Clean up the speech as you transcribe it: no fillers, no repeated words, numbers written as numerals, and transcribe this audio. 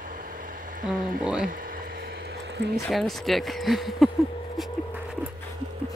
Oh boy. He's got a stick.